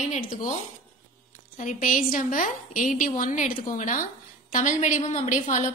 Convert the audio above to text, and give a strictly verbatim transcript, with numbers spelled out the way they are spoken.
எடுத்துக்கோ. Sorry, page number eighty one எடுத்துக்கோங்கடா. Tamil மீடியமும் அப்படியே follow.